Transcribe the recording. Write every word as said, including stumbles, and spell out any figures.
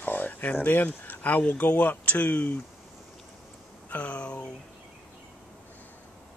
All right. And, and then I will go up to uh,